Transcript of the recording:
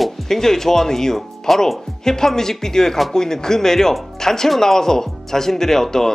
굉장히 좋아하는 이유, 바로 힙합 뮤직비디오에 갖고 있는 그 매력, 단체로 나와서 자신들의 어떤